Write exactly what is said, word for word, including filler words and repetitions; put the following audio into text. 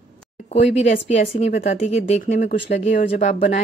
कोई भी रेसिपी ऐसी नहीं बताती कि देखने में कुछ लगे और जब आप बनाएं।